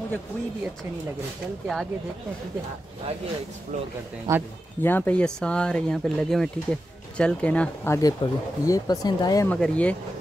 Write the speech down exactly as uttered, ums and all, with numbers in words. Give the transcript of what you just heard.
मुझे कोई भी अच्छे नहीं लग रहे। चल के आगे देखते हैं, ठीक है, आगे एक्सप्लोर करते हैं। यहाँ पे ये सारे यहाँ पे लगे हुए, ठीक है। चल के ना आगे पर ये पसंद आया, मगर ये।